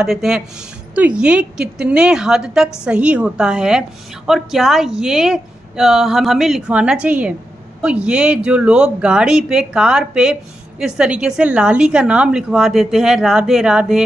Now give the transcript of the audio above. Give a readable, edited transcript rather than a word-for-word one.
देते हैं। तो ये कितने हद तक सही होता है और क्या ये हमें लिखवाना चाहिए? तो ये जो लोग गाड़ी पे, कार पे इस तरीके से लाली का नाम लिखवा देते हैं, राधे राधे।